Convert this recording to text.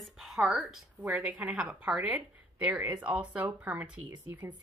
This part where they kind of have it parted, there is also Permatease. You can